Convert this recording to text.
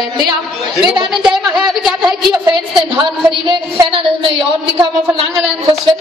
Der. Ved I hvad, mine damer og herrer, jeg vil gerne have, giver fansene en hånd, fordi det fandme ned med i orden. De kommer fra Langeland, fra Svend.